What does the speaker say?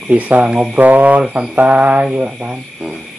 Bisa ngobrol santai juga kan.